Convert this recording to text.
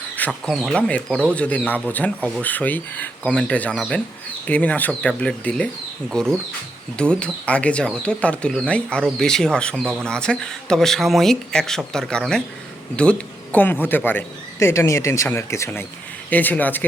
সক্ষম হলাম। এরপরেও যদি না বোঝেন অবশ্যই কমেন্টে জানাবেন। কৃমিনাশক ট্যাবলেট দিলে গরুর দুধ আগে যা হতো তার তুলনায় আরও বেশি হওয়ার সম্ভাবনা আছে, তবে সাময়িক এক সপ্তাহের কারণে দুধ কম হতে পারে, তো এটা নিয়ে টেনশনের কিছু নেই। এই ছিল আজকে।